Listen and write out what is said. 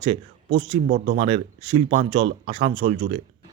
পশ্চিম বর্ধমানের শিল্পাঞ্চল আসানসোল জুড়ে।